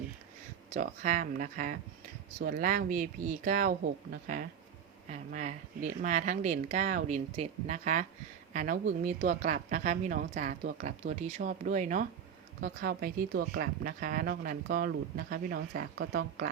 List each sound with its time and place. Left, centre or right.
0.7 s speech: right